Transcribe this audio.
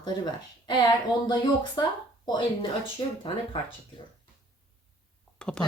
Ver. Eğer onda yoksa o elini açıyor, bir tane kart çekiyorum. Papatya.